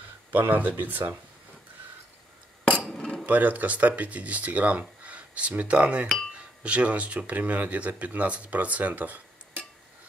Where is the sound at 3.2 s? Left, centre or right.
Right.